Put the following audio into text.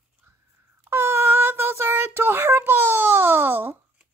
Aw, those are adorable.